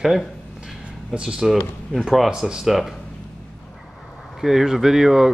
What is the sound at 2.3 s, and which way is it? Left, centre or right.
Speech, centre.